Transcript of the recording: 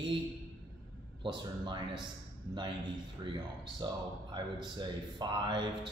8 plus or minus 93 ohms. So I would say 5.